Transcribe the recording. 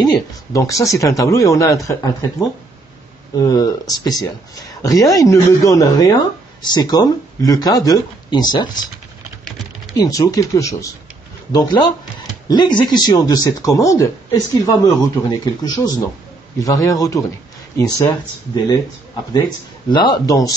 Donc ça, c'est un tableau et on a un traitement spécial. Rien, il ne me donne rien, c'est comme le cas de insert into quelque chose. Donc là, l'exécution de cette commande, est-ce qu'il va me retourner quelque chose? Non, il va rien retourner. Insert, delete, update. Là, dans